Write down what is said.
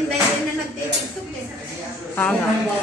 Hindi na nagtitiktok eh. Oo nga.